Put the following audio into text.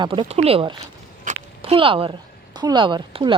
આપણે ફુલેવર, ફુલાવર, ફુલાવર, ફુલાવર.